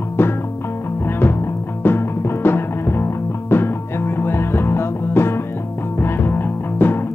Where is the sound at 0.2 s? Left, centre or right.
Left.